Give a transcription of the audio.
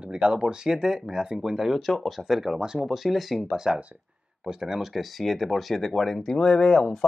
Multiplicado por 7 me da 58 o se acerca lo máximo posible sin pasarse. Pues tenemos que 7 por 7, 49, aún.